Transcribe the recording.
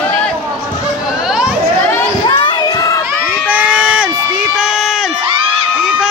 Defense! Defense! Defense!